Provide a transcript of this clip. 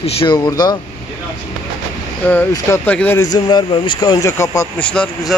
Pişiyor burada. Üst kattakiler izin vermemiş. Önce kapatmışlar. Güzel.